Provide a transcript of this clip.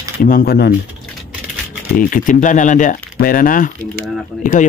Imang kanon. Kitimpla na lang dia. Bayaran na. Timpla na ako. Ikaw.